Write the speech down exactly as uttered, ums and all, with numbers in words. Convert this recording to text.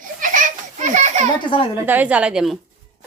লাইটটা জ্বালাই দাও। দাও, জ্বালাই দেবো।